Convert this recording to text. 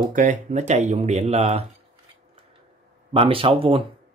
Ok, nó chạy dùng điện là 36V.